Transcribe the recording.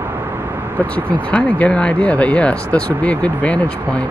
But you can kind of get an idea that yes, this would be a good vantage point.